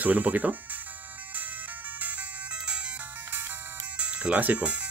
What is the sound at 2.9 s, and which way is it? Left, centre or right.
Ringtone, right.